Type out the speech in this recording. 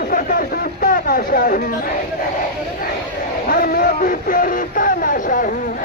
सरकार की तानाशाही, अरे मोदी तेरी तानाशाही.